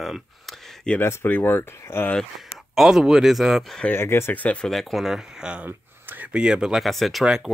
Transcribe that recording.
Yeah, that's pretty work. All the wood is up, I guess, except for that corner. But yeah, but like I said, track